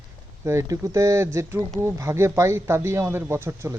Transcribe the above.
তো এটুকুতে যেটুকু ভাগে পাই তা দিয়ে আমাদের বছর চলে।